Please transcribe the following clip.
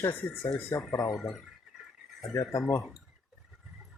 Часі це вся правда. А де там?